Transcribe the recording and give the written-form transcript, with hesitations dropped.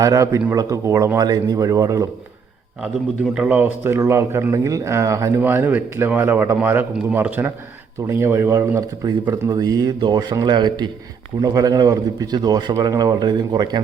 പിൻവിളക്ക്, കൂളമാല എന്നീ വഴിപാടുകളും, അതും ബുദ്ധിമുട്ടുള്ള അവസ്ഥയിലുള്ള ആൾക്കാരുണ്ടെങ്കിൽ ഹനുമാന് വെറ്റിലമാല, വടമാല, കുങ്കുമാർച്ചന തുടങ്ങിയ വഴിപാടുകൾ നടത്തി പ്രീതിപ്പെടുത്തുന്നത് ഈ ദോഷങ്ങളെ അകറ്റി ഗുണഫലങ്ങളെ വർദ്ധിപ്പിച്ച് ദോഷഫലങ്ങളെ വളരെയധികം കുറയ്ക്കാൻ.